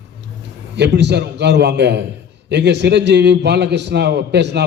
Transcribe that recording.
எப்படி சார் உட்காருவாங்க? எங்கள் சிரஞ்சீவி பாலகிருஷ்ணா பேசினா.